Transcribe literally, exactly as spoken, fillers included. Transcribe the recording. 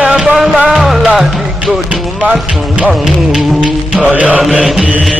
Bọ́lá ọ̀la dìgbòdù má sùn lọ́rùn o. Ọ̀yọ́ méjì.